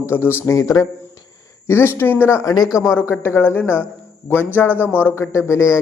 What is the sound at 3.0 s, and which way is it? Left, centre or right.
Speech, left.